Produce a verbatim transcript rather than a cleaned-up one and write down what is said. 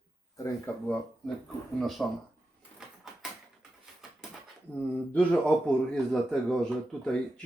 Ręka była lekko unoszona. Mm, Duży opór jest dlatego, że tutaj.